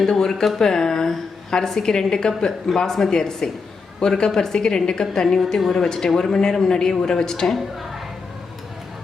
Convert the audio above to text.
வந்து 1 கப் அரிசிக்கு 2 கப் பாஸ்மதி அரிசி, 1 கப் அரிசிக்கு 2 கப் தண்ணி ஊற்றி ஊற வச்சுட்டேன். 1 மணி நேரம் முன்னாடியே ஊற வச்சுட்டேன்.